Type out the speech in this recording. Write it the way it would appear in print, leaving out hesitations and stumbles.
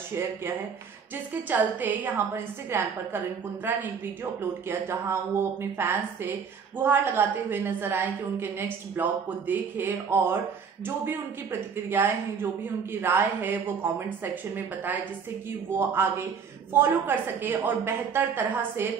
Share किया है, जिसके चलते यहाँ पर इंस्टाग्राम पर करण कुंद्रा ने एक वीडियो अपलोड किया जहां वो अपने फैंस से गुहार लगाते हुए नजर आए कि उनके नेक्स्ट ब्लॉग को देखें और जो भी उनकी प्रतिक्रियाएं हैं, जो भी उनकी राय है वो कमेंट सेक्शन में बताएं, जिससे कि वो आगे फॉलो कर सके और बेहतर तरह से।